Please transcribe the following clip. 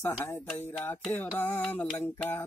है दई राखे राम लंका।